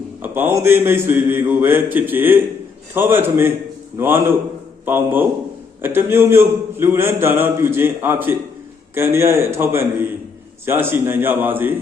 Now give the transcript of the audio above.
အပေါင်းအသင်းမိတ်ဆွေတွေကိုပဲဖြစ်ဖြစ် ထောပတ်ထမင်း နွားနို့ ပေါင်မုန့် အတမျိုးမျိုး လှူဒါန်းဒါနပြုခြင်းအားဖြင့် ကံတရားရဲ့အထောက်ပံ့တွေ ရရှိနိုင်ကြပါစေ။